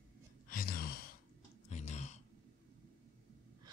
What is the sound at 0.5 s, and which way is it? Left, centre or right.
Gasp, left.